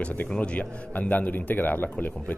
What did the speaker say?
Questa tecnologia andando ad integrarla con le competenze.